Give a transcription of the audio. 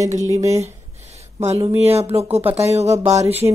दिल्ली में मालूम ही है आप लोग को, पता ही होगा, बारिश ही।